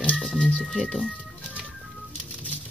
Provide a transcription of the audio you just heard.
También sujeto.